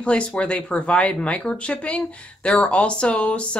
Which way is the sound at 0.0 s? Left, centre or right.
Left.